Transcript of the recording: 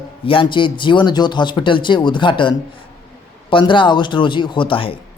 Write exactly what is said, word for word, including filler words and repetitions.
यांचे जीवनज्योत हॉस्पिटलचे उद्घाटन पंधरा ऑगस्ट रोजी होत आहे.